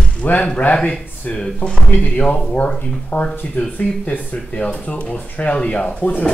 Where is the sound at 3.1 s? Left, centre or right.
Left.